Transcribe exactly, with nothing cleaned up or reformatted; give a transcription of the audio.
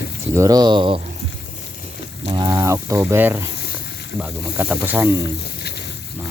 Siguro mga October bago magkatapusan.